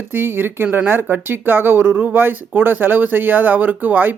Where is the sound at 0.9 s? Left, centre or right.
Right.